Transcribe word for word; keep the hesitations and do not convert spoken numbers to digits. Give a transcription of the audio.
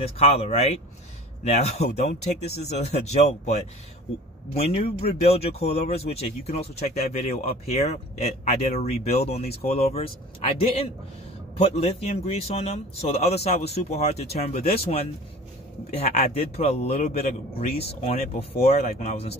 This collar, right? Now, don't take this as a joke, but when you rebuild your coilovers, which you can also check that video up here, I did a rebuild on these coilovers. I didn't put lithium grease on them, so the other side was super hard to turn, but this one, I did put a little bit of grease on it before, like when I was installing.